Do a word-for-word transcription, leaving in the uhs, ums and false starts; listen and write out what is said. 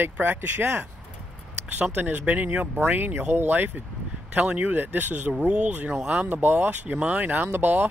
Take practice, yeah. Something has been in your brain your whole life, telling you that this is the rules, you know, I'm the boss, your mind, I'm the boss.